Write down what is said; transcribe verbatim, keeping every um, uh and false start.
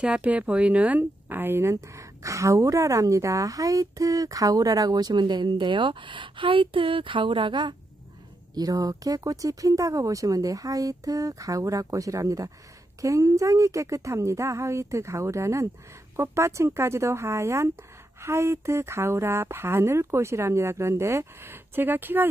제 앞에 보이는 아이는 가우라랍니다. 화이트 가우라라고 보시면 되는데요. 화이트 가우라가 이렇게 꽃이 핀다고 보시면 돼요. 화이트 가우라 꽃이랍니다. 굉장히 깨끗합니다. 화이트 가우라는 꽃받침까지도 하얀 화이트 가우라 바늘꽃이랍니다. 그런데 제가 키가